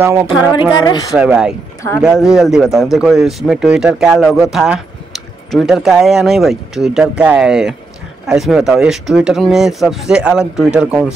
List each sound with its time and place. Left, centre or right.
0.0 s speech: centre
0.6 s speech: centre
1.1 s speech: centre